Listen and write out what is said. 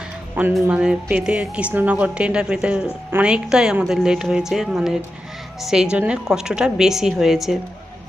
মানে পেতে, কৃষ্ণনগর ট্রেনটা পেতে অনেকটাই আমাদের লেট হয়েছে, মানে সেই জন্যে কষ্টটা বেশি হয়েছে।